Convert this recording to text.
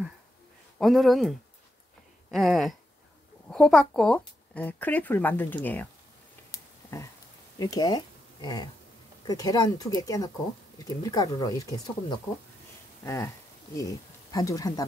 오늘은 호박꽃 크레이프를 만든 중이에요. 이렇게 그 계란 2개 깨놓고 이렇게 밀가루로 이렇게 소금 넣고 이 반죽을 한 다음에.